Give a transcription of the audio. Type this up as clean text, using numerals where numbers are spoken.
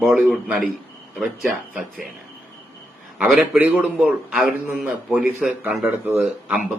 ബോളിവുഡ് നടി റിച്ച സക്സേന. അവരെ പിടികൂടുമ്പോൾ അവരിൽ നിന്ന് പോലീസ് കണ്ടെടുത്തത് 50